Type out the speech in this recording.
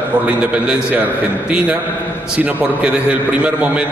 Por la independencia de Argentina, sino porque desde el primer momento.